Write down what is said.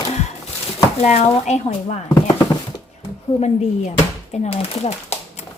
แล้วไอ้หอยหวานเนี่ย คือมันดีอะเป็นอะไรที่แบบ